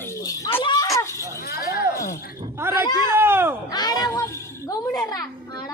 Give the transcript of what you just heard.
Hello. அரை kilo. ஆடா கம்முனுடா. ஆடா.